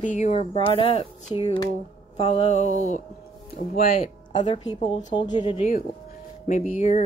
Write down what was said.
You were brought up to follow what other people told you to do. Maybe